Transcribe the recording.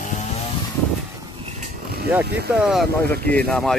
E aqui tá nós aqui na Marinha.